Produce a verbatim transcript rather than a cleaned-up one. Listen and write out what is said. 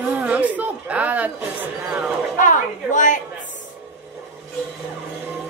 Uh, I'm so bad at this now. Oh, what?